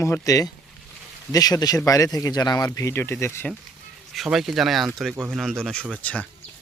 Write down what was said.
মুহূর্তে দেশ ও দেশের বাইরে থেকে যারা আমার ভিডিওটি দেখছেন সবাইকে জানাই আন্তরিক অভিনন্দন ও শুভেচ্ছা।